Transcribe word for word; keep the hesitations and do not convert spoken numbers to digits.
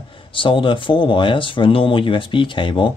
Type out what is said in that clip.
Solder four wires for a normal U S B cable.